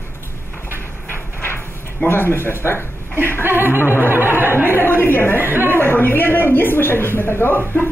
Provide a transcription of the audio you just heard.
Można zmyślać, tak? My tego nie wiemy. My tego nie wiemy, nie słyszeliśmy tego.